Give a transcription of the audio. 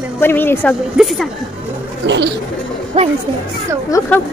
What do you mean it's ugly? This is ugly. Why is that? So look how